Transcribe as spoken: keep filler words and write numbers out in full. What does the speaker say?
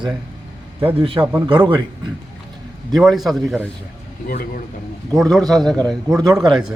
आहे. त्या दिवशी आपण घरोघरी दिवाळी साजरी करायची आहे. गोड गोड करणं. गोडधोड साजरा करायचं, गोडधोड करायचं.